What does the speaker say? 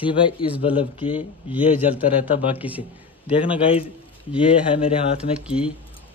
सिवाय इस बल्ब के ये जलता रहता बाकी से। देखना गाइज, ये है मेरे हाथ में की।